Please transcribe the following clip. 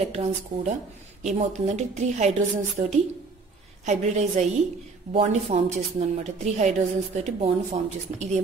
Electrons కూడా ఏమవుతుందంటే 3 hydrogens తోటి హైబ్రిడైజ్ అయ్యి బాండ్ని ఫామ్ చేస్తుంది అనమాట. 3 హైడ్రోజన్స్ తోటి బాండ్ ఫామ్ చేస్తుంది. ఇది.